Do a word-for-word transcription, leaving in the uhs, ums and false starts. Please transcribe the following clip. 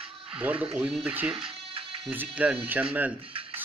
Bu arada oyundaki müzikler mükemmel.